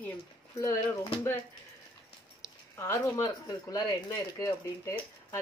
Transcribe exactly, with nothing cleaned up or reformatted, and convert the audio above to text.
என் பிள்ளை வேற ரொம்ப ஆர்வமாக இருக்குது இதுக்குள்ளார என்ன இருக்குது அப்படின்ட்டு.